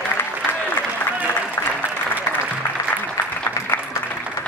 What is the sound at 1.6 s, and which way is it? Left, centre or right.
Applause, left.